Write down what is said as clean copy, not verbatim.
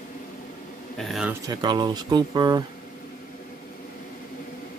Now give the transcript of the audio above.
And let's take our little scooper.